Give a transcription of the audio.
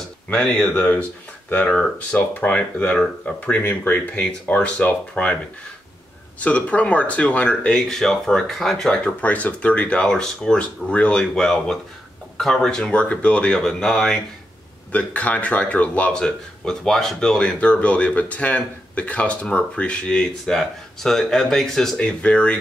Many of those that are self-prime, that are premium grade paints, are self-priming. So the ProMar 200 eggshell for a contractor price of $30 scores really well with coverage and workability of a 9. The contractor loves it. With washability and durability of a 10, the customer appreciates that. So that makes this a very